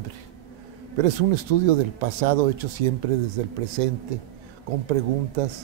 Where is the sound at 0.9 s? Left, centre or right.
Right.